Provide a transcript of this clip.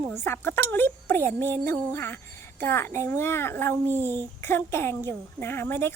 หมูสับก็ต้องรีบเปลี่ยนเมนูค่ะ ก็ในเมื่อเรามีเครื่องแกงอยู่นะคะไม่ได้